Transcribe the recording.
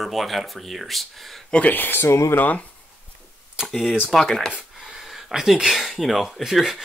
I've had it for years. Okay, so moving on is a pocket knife. I think, you know, if you're